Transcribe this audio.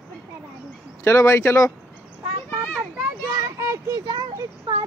चलो भाई चलो। पापा पता।